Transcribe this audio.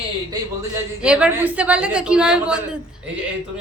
এটাই বলতে চাইছি যে মানে এবার বুঝতে পারলে তো এই যে তুমি কিভাবে বন্ধু- এই তুমি।